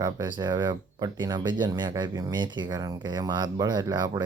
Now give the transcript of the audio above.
કાપે છે. હવે પટ્ટીના ભજીયા મેં કાપી મેથી, કારણ કે એમાં હાથ બળે એટલે આપણે.